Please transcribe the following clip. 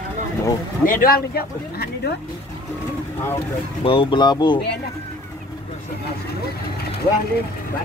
Mau. Ni doang tu, Jok. Ah, ni doang. Mau belabuh. Wah, ni.